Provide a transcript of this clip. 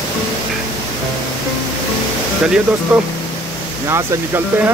चलिए दोस्तों यहाँ से निकलते हैं।